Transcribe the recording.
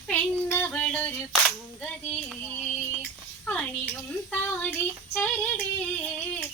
പെണ്ണവളൊരു പൂങ്കതിരേ, അണിയും താലിച്ചരടേ.